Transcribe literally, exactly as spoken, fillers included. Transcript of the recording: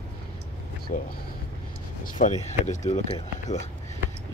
So it's funny. I just do look at look.